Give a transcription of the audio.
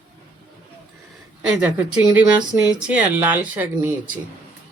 এই দেখো চিংড়ি মাছ নিয়েছি আর লাল শাক নিয়েছি।